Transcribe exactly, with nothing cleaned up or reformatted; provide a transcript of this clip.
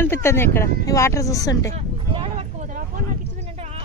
అనిపిస్తుంది ఇక్కడ ఈ వాటర్ చూస్తుంటే.